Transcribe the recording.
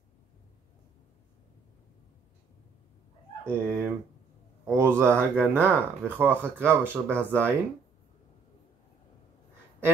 עוז ההגנה וכוח הקרב אשר בהזין.